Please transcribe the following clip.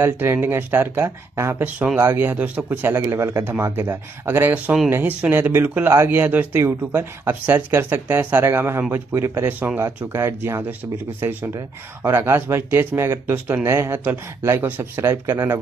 Trending star का यहाँ पे सॉन्ग आ गया है दोस्तों, कुछ अलग लेवल का धमाकेदार। अगर ये सॉन्ग नहीं सुने तो बिल्कुल आ गया है दोस्तों, यूट्यूब पर आप सर्च कर सकते हैं, सारेगामा हम भोजपुरी पर ये सॉन्ग आ चुका है। जी हाँ दोस्तों, बिल्कुल सही सुन रहे हैं। और आकाश भाई टेक में अगर दोस्तों नए हैं तो लाइक और सब्सक्राइब करना ना।